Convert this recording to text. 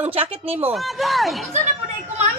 Ang jacket nimo. Unsa na pud ko, mami?